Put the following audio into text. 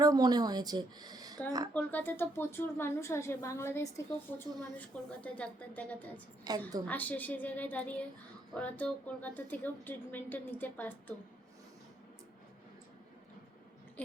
মনে হয়েছে। কারণ কলকাতায় তো প্রচুর মানুষ আসে, বাংলাদেশ থেকেও প্রচুর মানুষ কলকাতায় ডাক্তার দেখাতে আসে। একদম। আসে, সে জায়গায় দাঁড়িয়ে ওরা তো কলকাতা থেকেও ট্রিটমেন্টটা নিতে পারতো।